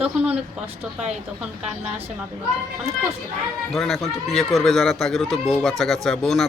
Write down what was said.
তখন অনেক কষ্ট পাই, তখন কান্না আসে মাঝে মাঝে, অনেক কষ্ট পাই। ধরেন এখন তো বিয়ে করবে যারা, তাদেরও তো বউ বাচ্চা কাচ্চা, বউ না।